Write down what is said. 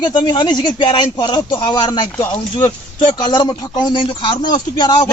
કે તમે હાની છે કે પ્યારાઈને ફરક તો હવાર નાખ તો આવું જોઈએ તો કલરમાં ઠકાણું નહીં તો ખારું ના વસ્તુ પ્યારાવો.